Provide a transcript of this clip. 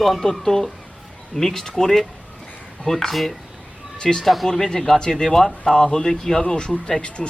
অন্তত মিক্সড করে হচ্ছে চেষ্টা করবে যে গাছে দেওয়ার, তাহলে কি হবে, ওষুধটা একটু।